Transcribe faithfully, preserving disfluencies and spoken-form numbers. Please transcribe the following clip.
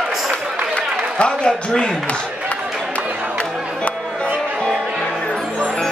I got dreams.